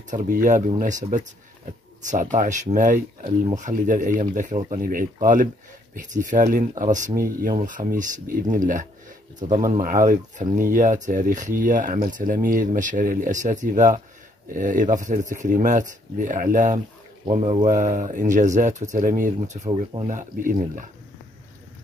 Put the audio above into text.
التربية بمناسبة 19 ماي المخلدة لأيام الذاكرة الوطنية بعيد طالب باحتفال رسمي يوم الخميس بإذن الله، يتضمن معارض فنية تاريخية، أعمال تلاميذ، مشاريع لأساتذة، إضافة إلى تكريمات لأعلام وإنجازات وتلاميذ متفوقون بإذن الله.